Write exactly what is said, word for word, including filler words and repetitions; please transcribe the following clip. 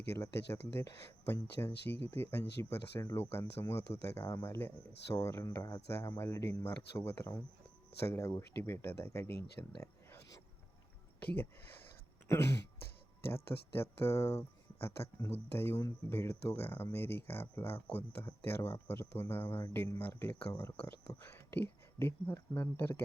केला. त्याच्यातले पंच्याऐंशी ते ऐंशी पर्सेंट लोकांचं मत होतं का आम्हाला सॉवरन राहायचं आहे, आम्हाला डेन्मार्कसोबत राहून सगळ्या गोष्टी भेटत आहे, काही टेन्शन नाही. ठीक आहे. त्यातच त्यात आता मुद्दा येऊन भेटतो का अमेरिका आपला कोणतं हत्यार वापरतो ना डेन्मार्कला कवर करतो. ठीक आहे. डेन्मार्क नंतर.